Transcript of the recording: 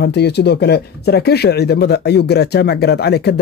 Iyo sidoo kale saraakiisha ciidamada ayuu Garaad Jaamac Garaad Cali ka.